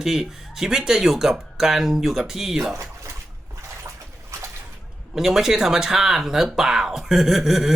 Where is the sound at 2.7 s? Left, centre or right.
Right.